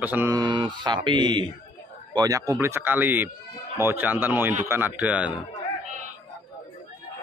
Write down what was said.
Pesen sapi. Pokoknya komplit sekali. Mau jantan mau indukan ada.